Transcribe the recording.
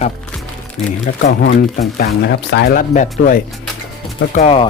ครับ นี่แล้วก็ฮอนต่างๆนะครับ สายรัดแบตด้วย แล้วก็